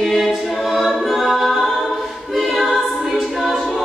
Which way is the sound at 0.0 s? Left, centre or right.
Centre.